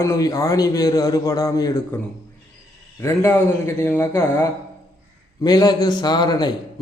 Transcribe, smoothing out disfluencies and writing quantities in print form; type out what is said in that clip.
ஆணி வேறு அறுபடாமல் எடுக்கணும். ரெண்டாவது வந்து கேட்டிங்கன்னாக்கா மிளகு சாரணை.